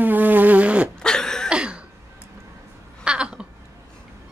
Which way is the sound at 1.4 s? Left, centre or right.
Centre.